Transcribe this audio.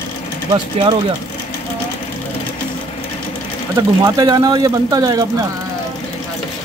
बस तैयार हो गया। अच्छा, घुमाते जाना और ये बनता जाएगा अपने आप।